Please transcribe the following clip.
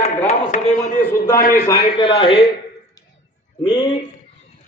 ग्रामसभेमध्ये सुद्धा मी सांगितलेलं आहे. मी.